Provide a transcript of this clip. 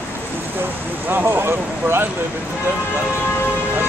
No, where I live in the desert.